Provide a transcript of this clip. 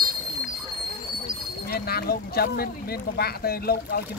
មានណាលោកចិញ្ចឹមមានពិបាកទៅលោកឲ្យ។